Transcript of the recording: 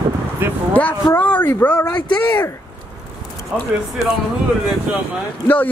That Ferrari, bro, right there. I'm gonna sit on the hood of that jump, man. No,